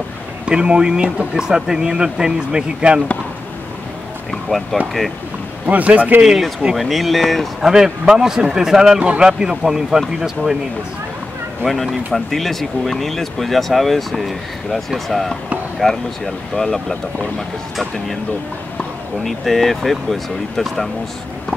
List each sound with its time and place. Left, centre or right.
0.5 s speech: centre
4.3 s speech: centre
5.7 s speech: right
6.2 s speech: centre
8.1 s speech: centre
9.0 s a man's voice: right
9.3 s speech: centre
11.6 s speech: centre
19.2 s speech: centre